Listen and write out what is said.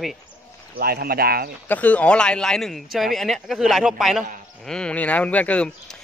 พี่ ลายธรรมดาครับพี่ ก็คืออ๋อลายหนึ่งใช่ไหมพี่อันเนี้ยก็คือลายทั่วไปเนาะ นี่นะเพื่อนๆก็คือ